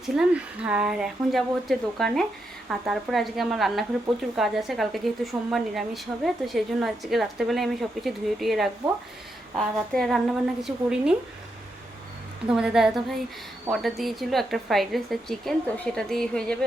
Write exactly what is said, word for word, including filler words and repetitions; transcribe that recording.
ছিলাম। আর এখন যাব হচ্ছে দোকানে। আর তারপরে আজকে আমার রান্নাঘরে প্রচুর কাজ আছে। কালকে যেহেতু সোমবার নিরামিষ হবে, তো সেই জন্য আজকে রাত্রেবেলায় আমি সব কিছু ধুয়ে টুয়ে রাখবো। আর রাতে আর রান্নাবান্না কিছু করিনি। তোমাদের দাদা ভাই অর্ডার দিয়েছিল একটা ফ্রাইড রাইস আর চিকেন, তো সেটা দিয়েই হয়ে যাবে।